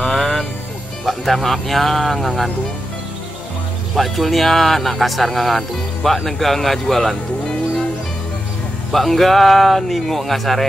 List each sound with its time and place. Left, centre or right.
0.0 s music: centre
1.0 s a man's voice: centre
3.9 s a man's voice: centre
8.9 s a man's voice: centre